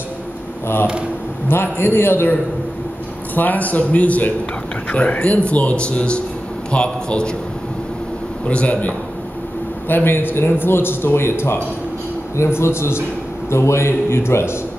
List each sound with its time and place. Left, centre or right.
1.5 s a man's voice: left
3.3 s speech: left
8.5 s speech: left
9.8 s a man's voice: left